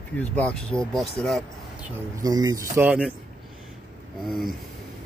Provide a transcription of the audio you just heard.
Fuse box is all busted up, so there's no means of starting it.